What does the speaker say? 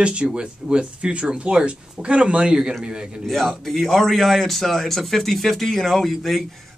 You with future employers. What kind of money you're going to be making? Do you Yeah, the REI, it's a 50-50. You know, they.